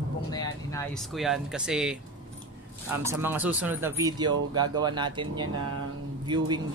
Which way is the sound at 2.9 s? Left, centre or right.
Centre.